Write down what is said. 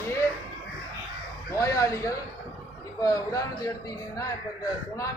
நோயாளிகள் இப்போ உதாரணத்துக்கு எடுத்தீங்கன்னா, இப்போ இந்த சுனாமி.